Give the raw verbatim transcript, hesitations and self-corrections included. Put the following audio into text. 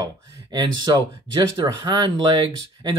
And so just their hind legs and